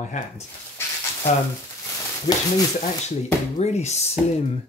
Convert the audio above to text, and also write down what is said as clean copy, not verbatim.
My hand, which means that actually a really slim